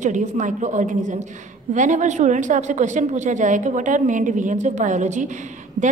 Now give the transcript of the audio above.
Study of microorganisms. Whenever students आपसे question पूछा जाए कि what are main divisions of biology, then